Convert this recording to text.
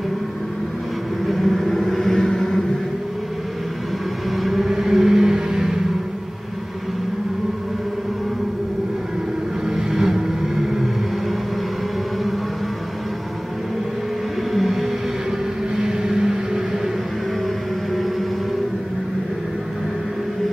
(no speech)